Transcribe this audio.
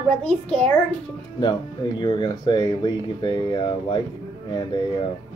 Really scared. No, you were going to say leave a like and a.